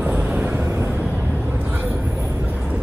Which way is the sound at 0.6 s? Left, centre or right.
Right.